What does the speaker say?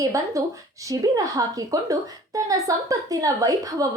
ಬಂದು ಶಿಬಿರ ಹಾಕಿಕೊಂಡು ತನ್ನ ಸಂಪತ್ತಿನ ವೈಭವ.